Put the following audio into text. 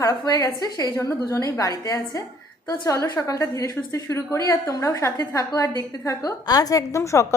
খারাপ হয়ে গেছে, সেই জন্য দুজনেই বাড়িতে আছে। তো চলো সকালটা ধীরে সুস্থে শুরু করি, আর তোমরাও সাথে থাকো আর দেখতে থাকো। আজ একদম সকাল।